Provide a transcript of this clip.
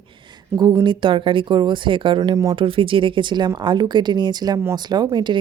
ঘুগনির তরকারি করব, সে কারণে মটর ভিজিয়ে রেখেছিলাম, আলু কেটে নিয়েছিলাম, মশলাও বেটে।